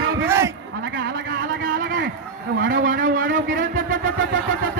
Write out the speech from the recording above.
आला काय, आला काय, आला काय, आला काय? वाढव, वाढव, वाढव किरण. चल, चल, चल, चल, चल, चल.